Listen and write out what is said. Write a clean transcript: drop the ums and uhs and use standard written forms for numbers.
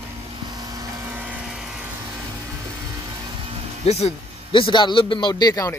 This has got a little bit more dick on it.